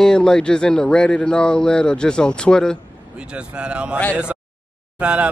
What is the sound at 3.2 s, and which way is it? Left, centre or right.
Speech, centre.